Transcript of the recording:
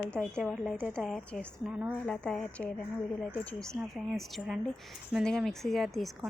అయితే వడలు అయితే తయారు చేస్తున్నాను. ఎలా తయారు చేయాలని వీడియోలో అయితే చూసిన ఫ్రెండ్స్ చూడండి. ముందుగా మిక్సీ జార్ తీసుకొని.